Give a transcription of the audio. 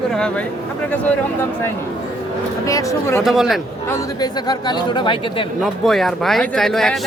করে হয় ভাই, আপনার কাছে ওইরকম দাম চাইনি, আপনি 100 করে। কত বললেন? তাও যদি পয়সা খার কালি ওটা ভাইকে দেন। 90, আর ভাই চাইলো 100।